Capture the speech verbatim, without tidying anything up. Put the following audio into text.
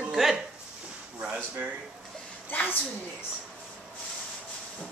Good. Raspberry. That's what it is.